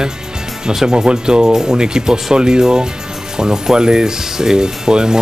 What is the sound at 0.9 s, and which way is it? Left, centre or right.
Speech, right.